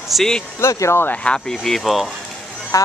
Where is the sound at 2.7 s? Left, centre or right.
Left.